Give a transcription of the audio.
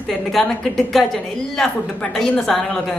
തരുന്നുണ്ട്. കാരണം കിടുക്കാച്ചാണ് എല്ലാ ഫുഡും പെടയുന്ന സാധനങ്ങളൊക്കെ.